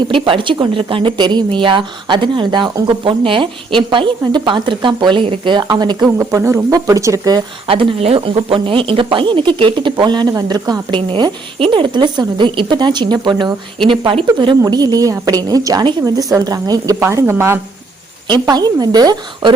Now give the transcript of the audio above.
எப்படி படிச்சு கொண்டிருக்கான்னு தெரியுமையா, அதனாலதான் உங்க பொண்ணை என் பையன் வந்து பார்த்துருக்கான் போல இருக்கு, அவனுக்கு உங்க பொண்ணு ரொம்ப பிடிச்சிருக்கு, அதனால உங்க பொண்ணை எங்க பையனுக்கு கேட்டுட்டு போலான்னு வந்திருக்கோம் அப்படின்னு இந்த இடத்துல சொன்னது. இப்பதான் சின்ன பொண்ணு, இன்னும் படிப்பு வர முடியலையே அப்படின்னு ஜானகி வந்து சொல்றாங்க. இங்க பாருங்கம்மா, என் பையன் வந்து ஒரு